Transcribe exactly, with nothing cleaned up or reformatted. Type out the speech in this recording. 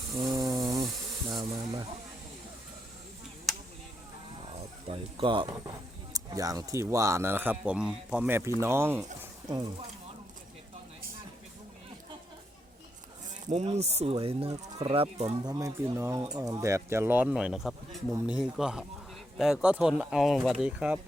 อืมมามามา เอาไปก็ อย่างที่ว่านะครับ ผมพ่อแม่พี่น้องอืม มุมสวยนะครับผมพ่อแม่พี่น้องเอ่อแดดจะร้อนหน่อยนะครับ มุมนี้ก็ แต่ก็ทนเอาสวัสดีครับ